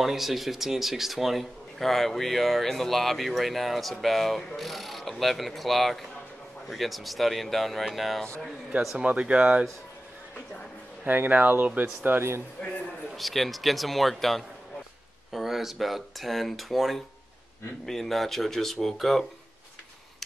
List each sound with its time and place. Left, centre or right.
0.0 s speech: centre
8.9 s speech: right
11.1 s speech: right
13.1 s speech: centre